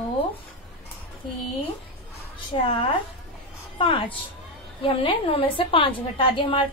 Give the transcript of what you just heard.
2 3 4 5, ये हमने 9 में से 5 घटा दिए। हमारे।